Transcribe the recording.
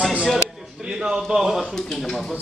Ні на одному маршруті нема.